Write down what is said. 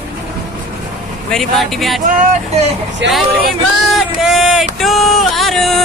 मेरी पार्टी में आज happy birthday to Arun.